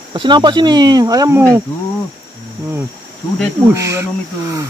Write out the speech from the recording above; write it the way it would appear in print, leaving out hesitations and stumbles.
Kasih nampak sini ayammu. Sudah itu. Sudah itu anu itu.